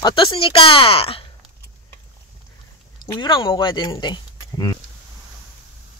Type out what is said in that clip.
어떻습니까? 우유랑 먹어야 되는데.